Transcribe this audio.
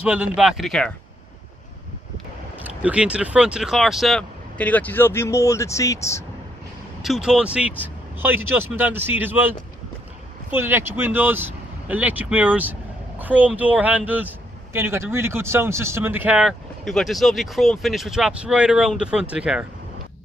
Well in the back of the car. Look into the front of the Corsa, again you got these lovely moulded seats, two-tone seats, height adjustment on the seat as well, full electric windows, electric mirrors, chrome door handles. Again, you've got a really good sound system in the car. You've got this lovely chrome finish which wraps right around the front of the car.